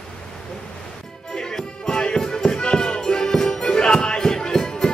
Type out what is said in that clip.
(no speech)